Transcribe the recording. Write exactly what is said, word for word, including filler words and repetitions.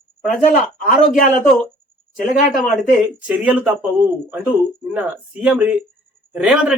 ప్రజల ఆరోగ్యాలతో చెలగాటమాడితే చర్యలు తప్పవు అంటూ నిన్న సీఎం రేవంత్ రెడ్డి.